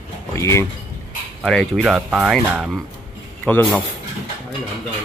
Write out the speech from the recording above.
Hội viên. Ở đây chủ yếu là tái nạm, có gân không? Tái nạm rồi.